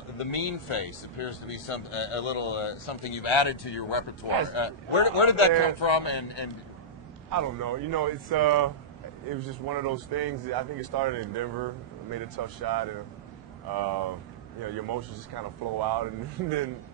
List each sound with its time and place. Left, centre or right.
0.2 s a man's voice: left
7.2 s speech: right
9.7 s speech: right